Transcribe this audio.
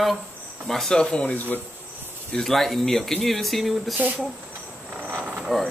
My cell phone is what is lighting me up. Can you even see me with the cell phone? All right.